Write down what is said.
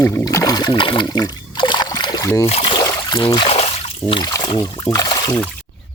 หนึ่ง หนึ่ง อู้ อู้ อู้ อู้